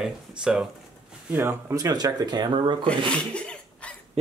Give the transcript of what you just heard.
So, you know, I'm just gonna check the camera real quick.